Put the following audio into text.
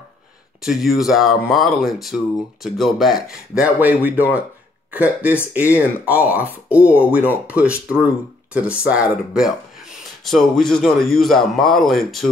to use our modeling tool to go back. That way we don't cut this end off or we don't push through to the side of the belt. So we're just going to use our modeling tool.